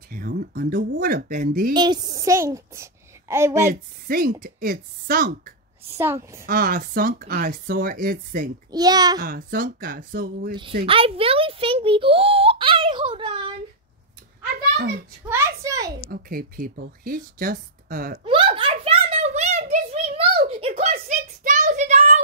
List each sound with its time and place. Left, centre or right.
0.1 s speech: right
1.7 s a child's voice: centre
4.1 s speech: right
5.9 s a child's voice: centre
6.4 s speech: right
8.7 s a child's voice: centre
9.2 s speech: right
10.5 s a child's voice: right
15.2 s a child's voice: centre
16.1 s speech: right
18.2 s a sound: right